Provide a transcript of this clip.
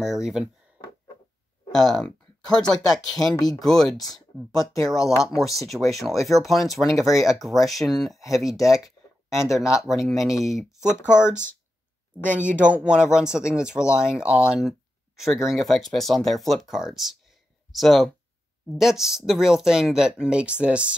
Rare even. Cards like that can be good, but they're a lot more situational. If your opponent's running a very aggression-heavy deck, and they're not running many flip cards, then you don't want to run something that's relying on triggering effects based on their flip cards. So that's the real thing that makes this